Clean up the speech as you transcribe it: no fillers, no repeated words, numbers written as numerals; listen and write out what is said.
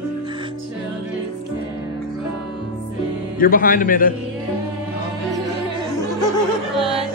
Children's carols. You're behind Amanda.